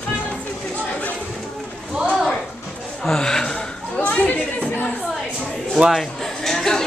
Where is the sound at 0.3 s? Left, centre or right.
Left.